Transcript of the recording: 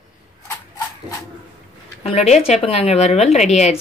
நம்மளுடைய சேப்பங்கிழங்கு வறுவல் ரெடி ஆயிடுச்சு.